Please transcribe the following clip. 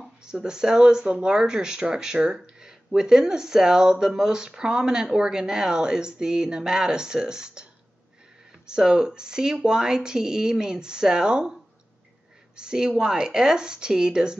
So the cell is the larger structure. Within the cell, the most prominent organelle is the nematocyst. So CYTE means cell. CYST does